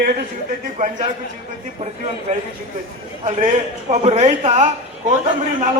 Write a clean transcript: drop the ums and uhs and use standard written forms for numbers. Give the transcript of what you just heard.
Rate ಸಿಗ್ತೈತಿ, ಗೊಂಜಾಳಕ್ಕೂ ಸಿಗ್ತೈತಿ, ಪ್ರತಿಯೊಂದು ಬೆಳೆಗೂ ಸಿಗ್ತೈತಿ ಅಲ್ರಿ. ಒಬ್ಬ ರೈತ ಕೊತ್ತಂಬರಿ.